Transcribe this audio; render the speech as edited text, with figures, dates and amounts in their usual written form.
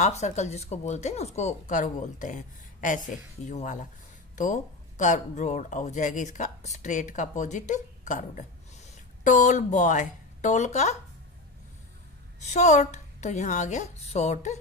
Half circle जिसको बोलते हैं ना उसको कर्व बोलते हैं, ऐसे यूं वाला। तो कर्व रोड हो जाएगा इसका स्ट्रेट का opposite curved. Tall boy, toll का शॉर्ट, तो यहाँ आ गया शॉर्ट।